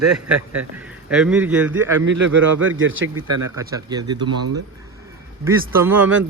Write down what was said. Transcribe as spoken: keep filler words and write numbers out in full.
Emir geldi. Emir'le beraber gerçek bir tane kaçak geldi, dumanlı. Biz tamamen.